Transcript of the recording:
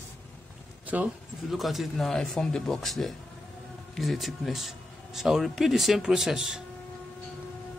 So if you look at it now, I formed the box there. This is the thickness. So I'll repeat the same process.